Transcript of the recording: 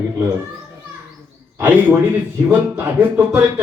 सांगितलं, आई वडील जिवंत आहेत तोपर्यंत.